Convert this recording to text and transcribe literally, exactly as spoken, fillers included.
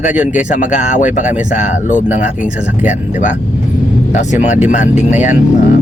Yun kaysa mag-aaway pa kami sa loob ng aking sasakyan, di ba? Tapos yung mga demanding na yan, uh,